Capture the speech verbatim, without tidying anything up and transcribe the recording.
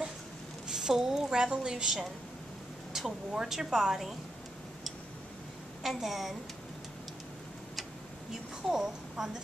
Full revolution towards your body, and then you pull on the